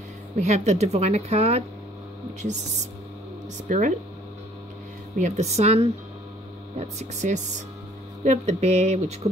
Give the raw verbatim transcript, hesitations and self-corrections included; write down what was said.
We have the Diviner card, which is spirit. We have the Sun, that's success. We have the Bear, which could